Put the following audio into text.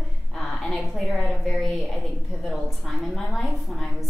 And I played her at a very, I think, pivotal time in my life when I was